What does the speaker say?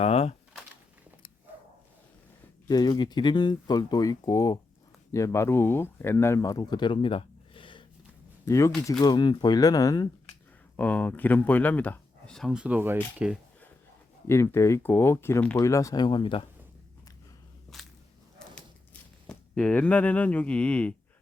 예, 여기 디딤돌도 있고, 예, 마루, 옛날 마루 그대로입니다. 예, 여기 지금 보일러는 기름 보일러입니다. 상수도가 이렇게 인입되어 있고 기름 보일러 사용합니다. 예, 옛날에는 여기